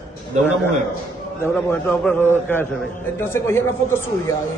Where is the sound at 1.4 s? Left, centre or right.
Centre.